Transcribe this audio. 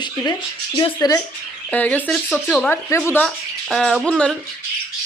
Gibi gösterip satıyorlar ve bu da bunların.